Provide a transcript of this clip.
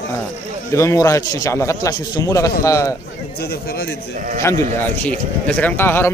دابا من ورا هادشي ان شاء الله غتطلع شي السمولة غتبقى تزاد الخير غادي تزاد. الحمد لله. هادشي الناس كنقاهرهم.